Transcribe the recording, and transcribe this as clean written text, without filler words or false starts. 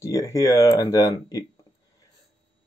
here, and then